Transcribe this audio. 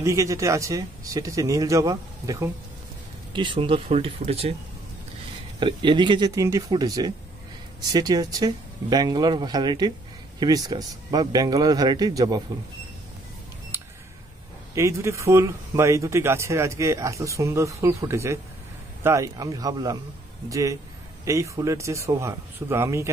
এদিকে যেটা আছে সেটা হচ্ছে নীল জবা, দেখুন কি সুন্দর ফুলটি ফুটেছে। আর এদিকে যে তিনটি ফুটেছে সেটি হচ্ছে ব্যাঙ্গালোর ভ্যারাইটির হিবিস্কাস বা ব্যাঙ্গালোর ভ্যারাইটির জবা ফুল। এই দুটি ফুল বা এই দুটি গাছের আজকে এত সুন্দর ফুল ফুটেছে, তাই আমি ভাবলাম যে এই ফুলের যে শোভা শুধু আমি।